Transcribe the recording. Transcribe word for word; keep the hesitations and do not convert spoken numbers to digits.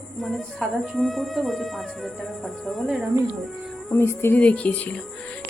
মানে সাদা চুন করতে বলছে পাঁচ হাজার টাকা খরচা, বলে এরমই হবে, ও মিস্ত্রি দেখিয়েছিল।